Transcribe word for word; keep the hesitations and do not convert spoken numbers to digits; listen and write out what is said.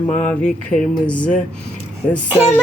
Mavi, kırmızı, sarı.